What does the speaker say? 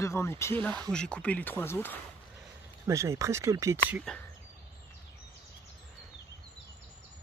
Devant mes pieds là, où j'ai coupé les trois autres, ben, j'avais presque le pied dessus.